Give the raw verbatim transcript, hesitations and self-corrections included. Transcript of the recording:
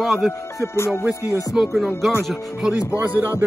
Father, sipping on whiskey and smoking on ganja. All these bars that I've been